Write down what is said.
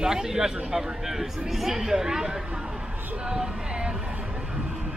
Fact that you guys recovered those.